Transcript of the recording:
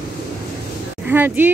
هذه.